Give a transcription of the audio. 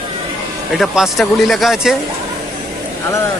এটা 5টা গুলি লেখা আছে। আলাদা।